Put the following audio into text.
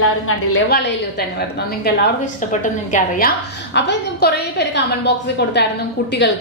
എല്ലാവരും കണ്ടില്ലേ, വളയിൽ തന്നെ വരുന്നത്. നിങ്ങൾക്ക് എല്ലാവർക്കും ഇഷ്ടപ്പെട്ടെന്ന് എനിക്കറിയാം. അപ്പൊ ഇത് കുറേ പേര് കമന്റ് ബോക്സിൽ കൊടുത്തായിരുന്നു കുട്ടികൾക്ക്.